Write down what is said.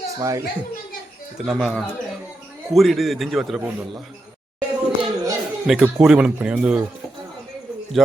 Smile. ಇದು ನಮ್ಮ ಕೂರಿಡು ದಿಂಜಿ ಹತ್ರ ಪೋಂದಲ್ಲ ನೆಕ್ ಕೂರಿ ಮನ್ಪುನಿ ಒಂದು.